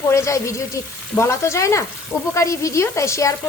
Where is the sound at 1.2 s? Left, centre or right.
Left.